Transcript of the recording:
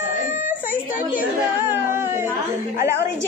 Sa Star Tindoy. Ala, original.